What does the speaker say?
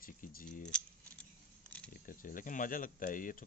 कीजिए, ये कीजिए, लेकिन मज़ा लगता है ये।